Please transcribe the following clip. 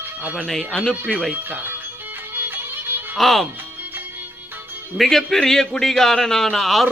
அவனை அனுப்பி வைத்தார். ஆம், மிகப்பெரிய குடிகாரனான.